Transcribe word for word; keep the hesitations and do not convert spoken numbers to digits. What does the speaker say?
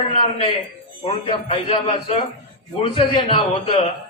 पडणार नाही म्हणून त्या फैजाबादचं मूळचं जे नाव होतं.